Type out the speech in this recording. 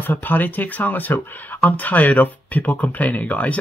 A politics song, so I'm tired of people complaining, guys.